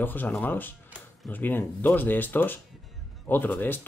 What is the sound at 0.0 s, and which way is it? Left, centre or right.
Speech, left.